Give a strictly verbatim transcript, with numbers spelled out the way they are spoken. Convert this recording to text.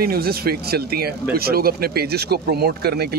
News fake चलती हैं, कुछ लोग अपने पेजेस को प्रमोट करने के।